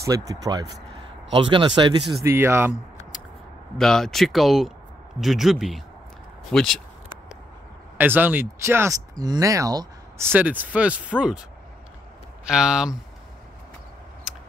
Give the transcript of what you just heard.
Sleep deprived. I was going to say this is the Chico Jujube, which has only just now set its first fruit.